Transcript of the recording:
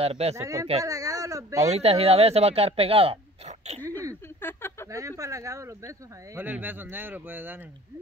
Dar besos, porque ahorita si da besos va a quedar pegada. Le han empalagado los besos a ella. Solo el beso negro puede dar.